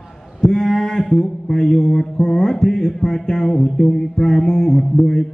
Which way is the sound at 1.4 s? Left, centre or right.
Centre.